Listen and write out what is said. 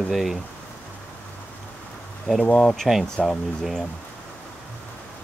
The Etowah Chainsaw Museum.